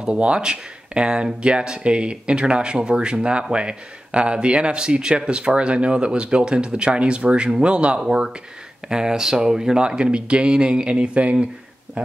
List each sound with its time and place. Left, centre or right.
0.0 s speech: centre